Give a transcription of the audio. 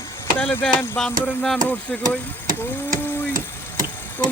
তাহলে দেখেন বান্দরের না নড়ছে কই, ওই।